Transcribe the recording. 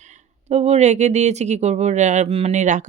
তবু রেখে দিয়েছি, কী করবো, মানে রাখা।